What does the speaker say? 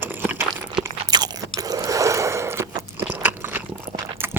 (no speech)